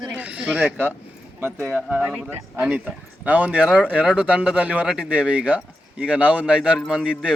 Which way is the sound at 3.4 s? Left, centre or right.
Centre.